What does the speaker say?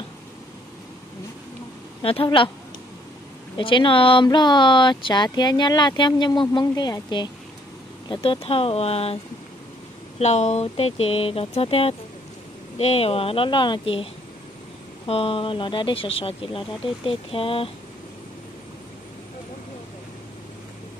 Nó thâu lâu. Để chế nó lo trả thế nhá la theo nhá mong mong thế à chị. Là tôi thâu lâu tê chị là cho tê để lo lo là chị. Họ lo ra đây sợ sợ chị lo ra đây tê theo.